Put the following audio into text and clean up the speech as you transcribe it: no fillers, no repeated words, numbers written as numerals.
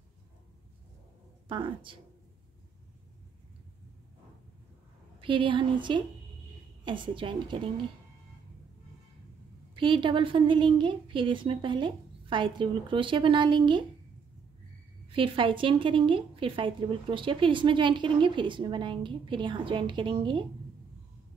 5। फिर यहाँ नीचे ऐसे ज्वाइंट करेंगे, फिर डबल फंदे लेंगे, फिर इसमें पहले 5 ट्रिपल क्रोशिया बना लेंगे, फिर 5 चेन करेंगे, फिर 5 ट्रिपल क्रोशिया, फिर इसमें ज्वाइंट करेंगे, फिर इसमें बनाएंगे, फिर यहाँ ज्वाइंट करेंगे।